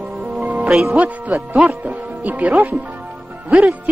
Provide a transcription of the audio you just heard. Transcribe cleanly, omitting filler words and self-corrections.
Производство тортов и пирожных вырастет.